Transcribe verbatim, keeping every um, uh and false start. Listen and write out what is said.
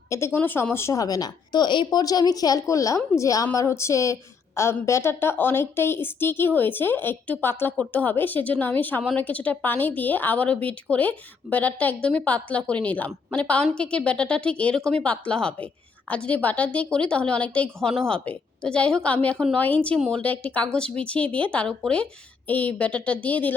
এতে কোনো সমস্যা হবে না। তো এই পর্যায়ে আমি খেয়াল করলাম যে আমার হচ্ছে ব্যাটারটা অনেকটাই স্টিকি হয়েছে, একটু পাতলা করতে হবে। সেজন্য আমি সামান্য কিছুটা পানি দিয়ে আবারও বিট করে ব্যাটারটা একদমই পাতলা করে নিলাম। মানে পাউন্ড কেকের ব্যাটারটা ঠিক এরকমই পাতলা হবে, আর যদি বাটার দিয়ে করি তাহলে অনেকটাই ঘন হবে। তো যাই হোক, আমি এখন নয় ইঞ্চি মোল্ডে একটি কাগজ বিছিয়ে দিয়ে তার উপরে এই ব্যাটারটা দিয়ে দিলাম।